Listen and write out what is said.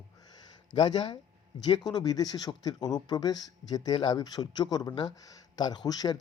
গাজায় যে কোনো বিদেশি শক্তির অনুপ্রবেশ যে তেল আবিব সহ্য করবে না, তার হুঁশিয়ারি।